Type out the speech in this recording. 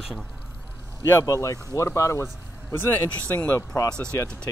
Yeah, but like, what about it wasn't it interesting the process you had to take?